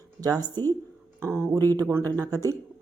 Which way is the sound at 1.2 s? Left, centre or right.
Centre.